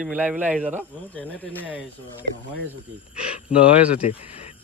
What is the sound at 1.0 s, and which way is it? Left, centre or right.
Speech, centre.